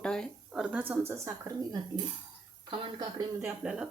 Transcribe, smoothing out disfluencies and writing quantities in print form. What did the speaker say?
आहे. अर्धा चमचा साखर मी घातली. खमण काकडीमध्ये आपल्याला.